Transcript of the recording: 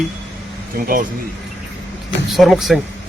Chamkaur Singh ji. Surmukh Singh.